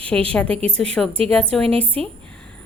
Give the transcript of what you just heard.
সেই সাথে কিছু সবজি গাছও এনেছি।